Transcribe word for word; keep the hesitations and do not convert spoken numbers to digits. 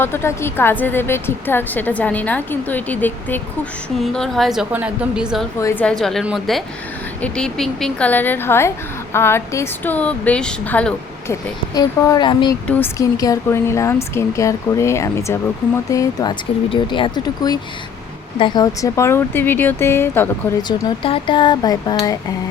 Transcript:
কতটা কি কাজে দেবে ঠিকঠাক সেটা জানি না, কিন্তু এটি দেখতে খুব সুন্দর হয় যখন একদম ডিজলভ হয়ে যায় জলের মধ্যে। এটি পিঙ্ক পিঙ্ক কালারের হয় আর টেস্টও বেশ ভালো খেতে। এরপর আমি একটু স্কিন কেয়ার করে নিলাম। স্কিন কেয়ার করে আমি যাব ঘুমোতে। তো আজকের ভিডিওটি এতটুকুই, দেখা হচ্ছে পরবর্তী ভিডিওতে। ততক্ষণের জন্য tata, bye bye.